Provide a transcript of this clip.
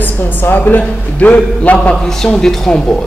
Responsable de l'apparition des thromboses.